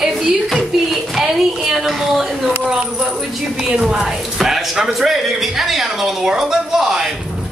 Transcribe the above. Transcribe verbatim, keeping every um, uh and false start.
If you could be any animal in the world, what would you be and why? Answer number three, if you could be any animal in the world, then why?